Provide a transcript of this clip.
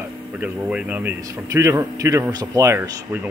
Because we're waiting on these from two different suppliers. We've been